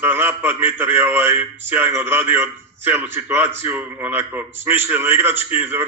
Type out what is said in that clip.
Napad, Mitar je sjajno odradio celu situaciju, onako smišljeno igrački, završio.